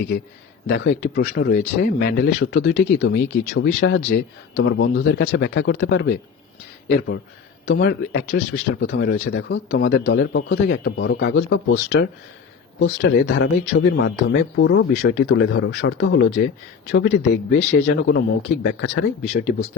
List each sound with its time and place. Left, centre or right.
0.7 s speech: left
7.6 s a man's voice: left